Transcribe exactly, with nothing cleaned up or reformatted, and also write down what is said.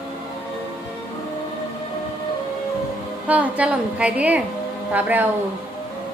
ହଁ, ଚାଲନ୍ତୁ ଖାଇଦିଏ, ତାପରେ ଆଉ।